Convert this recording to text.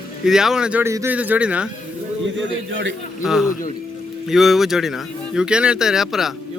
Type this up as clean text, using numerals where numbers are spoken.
ಇದು ಯಾವ ಅಣ್ಣ ಜೋಡಿ? ಇದು ಜೋಡಿನಾ? ಜೋಡಿ. ಇವು ಜೋಡಿನಾ? ಇವಕ್ಕೇನು ಹೇಳ್ತಾರೆ ವ್ಯಾಪಾರ?